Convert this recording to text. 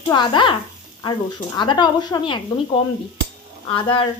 একটু আদা আর রসুন, আদাটা অবশ্য আমি একদমই কম দিই, আদার।